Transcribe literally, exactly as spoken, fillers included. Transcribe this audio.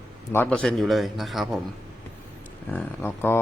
ร้อยเปอร์เซ็นต์อยู่เลยนะครับผม อ่าแล้วก็